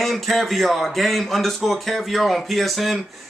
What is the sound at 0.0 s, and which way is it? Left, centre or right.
Speech, centre.